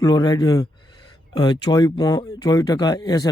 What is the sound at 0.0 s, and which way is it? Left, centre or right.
Speech, centre.